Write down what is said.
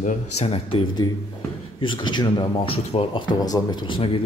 Sənədli evdir. 142 nömrəli marşrut var, avtovağzal metrosuna gedir.